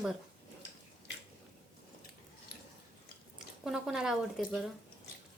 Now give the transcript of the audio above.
कोणाकोणाला आवडते बरं?